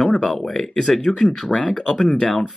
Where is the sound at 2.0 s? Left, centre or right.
Left.